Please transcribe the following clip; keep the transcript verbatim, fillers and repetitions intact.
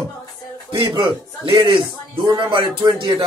People, ladies, do remember the twentieth.